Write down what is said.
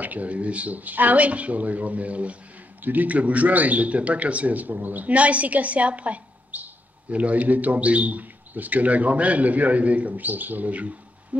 Qui est arrivé sur la grand-mère, là. Tu dis que le bougeoir, il n'était pas cassé à ce moment-là. Non, il s'est cassé après. Et alors, il est tombé où? Parce que la grand-mère, elle l'a vu arriver comme ça sur la joue.